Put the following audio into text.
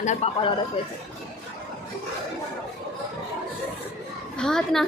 আর পাপার অর্ডার করেছে। ভাত না।